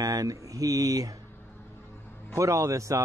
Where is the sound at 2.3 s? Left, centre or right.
Right.